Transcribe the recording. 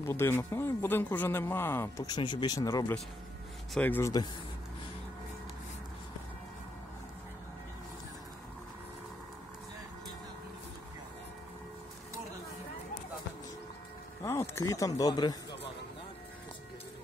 Будинок. Ну і будинку вже нема, поки що нічого більше не роблять. Все як завжди. А от квітам добре.